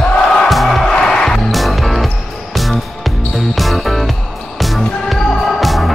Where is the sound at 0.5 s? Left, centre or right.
Centre.